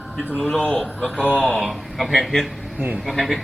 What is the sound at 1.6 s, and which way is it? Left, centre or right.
Speech, centre.